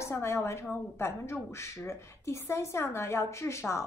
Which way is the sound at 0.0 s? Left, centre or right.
Left.